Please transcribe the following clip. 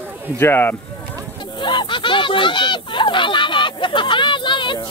Good job.